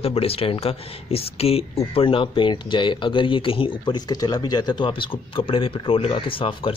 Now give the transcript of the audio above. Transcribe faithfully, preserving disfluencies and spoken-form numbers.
है बड़े स्टैंड का, इसके ऊपर ना पेंट जाए। अगर ये कहीं ऊपर इसका चला भी जाता है तो आप इसको कपड़े पे पेट्रोल लगा के साफ़ कर।